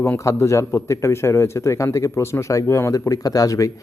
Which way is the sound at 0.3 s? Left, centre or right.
Left.